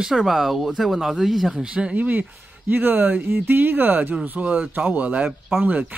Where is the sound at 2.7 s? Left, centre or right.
Right.